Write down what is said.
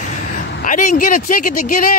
I didn't get a ticket to get in.